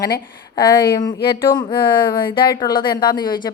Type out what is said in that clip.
അങ്ങനെ ഏറ്റവും ഇതായിട്ടുള്ളത് എന്താണെന്ന് ചോദിച്ചാൽ.